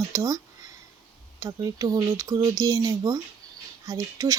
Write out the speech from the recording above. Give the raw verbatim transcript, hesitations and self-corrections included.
মতো। তারপর একটু হলুদ গুঁড়ো দিয়ে নেব আর একটু।